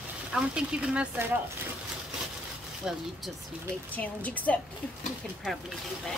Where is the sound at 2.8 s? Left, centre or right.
Centre.